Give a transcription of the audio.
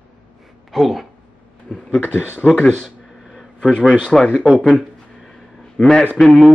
Hold on. Look at this. Look at this. Refrigerator slightly open. Mat's been moved.